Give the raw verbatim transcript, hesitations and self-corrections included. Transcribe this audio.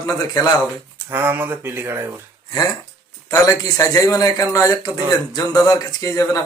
আপনাদের খেলা হবে। হ্যাঁ, আমাদের পিলি গাড়াই ওর। হ্যাঁ, তাহলে কি সাজাই মানে একান্ন হাজারটা দিবেন? জন দাদার কাছে যাবেন।